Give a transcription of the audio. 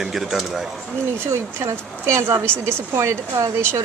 get it done tonight. You feel kind of fans obviously disappointed. They showed.